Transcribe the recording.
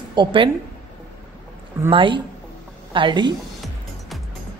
Open my ID.